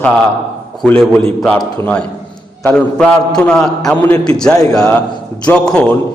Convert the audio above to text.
খুলে বলি প্রার্থনায়, কারণ প্রার্থনা এমন একটি জায়গা যখন।